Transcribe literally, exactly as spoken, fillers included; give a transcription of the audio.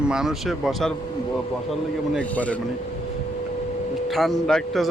মানুষে বসার বসার লেগে মানে একবারে মানে ঠান্ডা একটা।